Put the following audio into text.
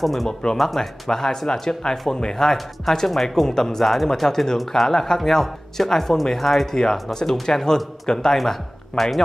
11 Pro Max này và hai sẽ là chiếc iPhone 12. Hai chiếc máy cùng tầm giá nhưng mà theo thiên hướng khá là khác nhau. Chiếc iPhone 12 thì nó sẽ đúng trend hơn, cấn tay mà, máy nhỏ.